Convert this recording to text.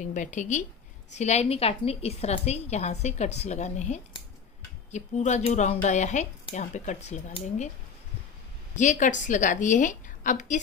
बैठेगी, सिलाई नहीं काटनी, इस तरह से यहाँ से कट्स लगाने हैं। ये पूरा जो राउंड आया है यहाँ पे कट्स लगा लेंगे। ये कट्स लगा दिए हैं। अब इस